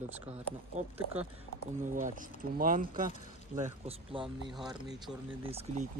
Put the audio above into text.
Гарна оптика, омивач, туманка, легкосплавний гарний чорний диск літній.